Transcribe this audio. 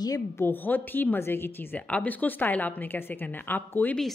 ये बहुत ही मज़े की चीज़ है। अब इसको स्टाइल आपने कैसे करना है, आप कोई भी।